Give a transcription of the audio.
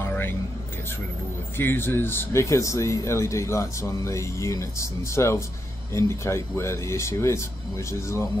Gets rid of all the fuses, because the LED lights on the units themselves indicate where the issue is, which is a lot more.